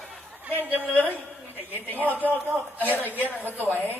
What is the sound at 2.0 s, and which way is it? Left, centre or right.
Speech, right.